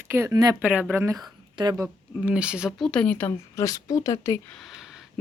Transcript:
Не перебраних, треба, вони всі запутані, там розпутати.